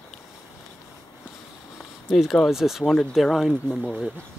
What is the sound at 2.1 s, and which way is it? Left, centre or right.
Speech, centre.